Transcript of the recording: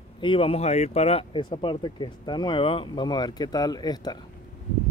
Y vamos a ir para esa parte que está nueva. Vamos a ver qué tal está.